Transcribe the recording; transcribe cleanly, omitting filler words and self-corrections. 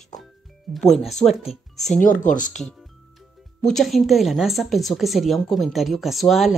Buena suerte, señor Gorsky. Mucha gente de la NASA pensó que sería un comentario casual.